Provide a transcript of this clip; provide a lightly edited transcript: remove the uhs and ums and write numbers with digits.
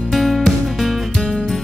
(no speech)